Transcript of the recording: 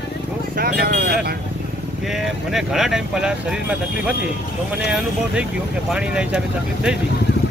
કે મને ઘણા ટાઈમ પહેલાં શરીરમાં તકલીફ હતી, તો મને અનુભવ થઈ ગયો કે પાણીના હિસાબે તકલીફ થઈ હતી.